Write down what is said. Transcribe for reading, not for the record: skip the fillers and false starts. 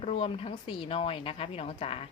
รวมทั้ง4น้อยนะคะ พี่น้องจ๋า